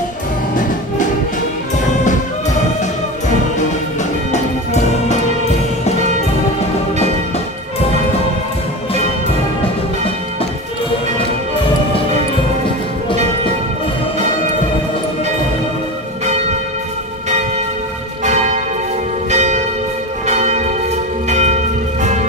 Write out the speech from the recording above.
(no speech)